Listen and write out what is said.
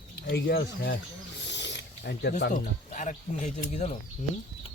এই গেল শেষ। আনতে পারবো না। আর একদিন খাইতে হবে কি জানো? হুম।